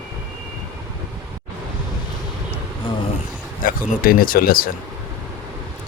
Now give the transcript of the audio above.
এখনও টেনে চলেছেন।